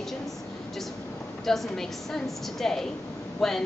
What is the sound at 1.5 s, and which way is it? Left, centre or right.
A woman's voice, centre.